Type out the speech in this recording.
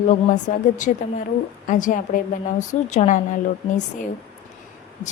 બ્લોગમાં સ્વાગત છે તમારું. આજે આપણે બનાવશું ચણાના લોટની સેવ.